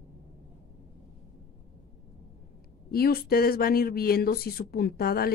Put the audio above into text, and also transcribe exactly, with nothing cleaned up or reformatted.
Y ustedes van a ir viendo si su puntada